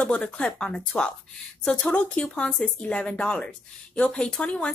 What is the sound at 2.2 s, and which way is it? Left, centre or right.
Speech, centre.